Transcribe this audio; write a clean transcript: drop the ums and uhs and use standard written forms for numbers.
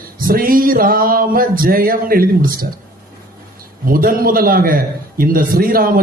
ஸ்ரீராம ஜெயம்னு எழுதி முடிச்சிட்டார். முதன் முதலாக இந்த ஸ்ரீராம.